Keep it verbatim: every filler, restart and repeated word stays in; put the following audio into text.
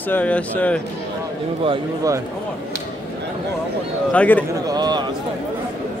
Sir, yes, sir. You boy, you boy. Can I get it?